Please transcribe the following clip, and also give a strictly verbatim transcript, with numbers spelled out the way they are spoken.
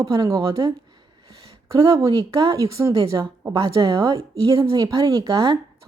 곱하는 거거든. 그러다 보니까 육승 되죠. 어, 맞아요. 이의 삼승이 팔이니까.